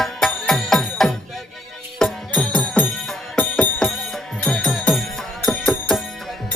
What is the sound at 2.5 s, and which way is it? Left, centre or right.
Music, left.